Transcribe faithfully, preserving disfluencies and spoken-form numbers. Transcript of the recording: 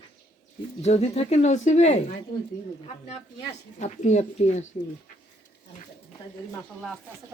যদি থাকে নসিবে আপনি আপনি আসিবে। আপনি আপনি আসিবে। মাসাল্লাহ আস্তে আস্তে।